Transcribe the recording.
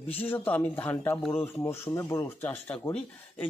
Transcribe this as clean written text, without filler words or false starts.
বিশেষত আমি ধানটা বড় মরশুমে বড় চাষটা করি। এই।